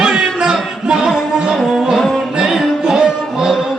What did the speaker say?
না মনে গো।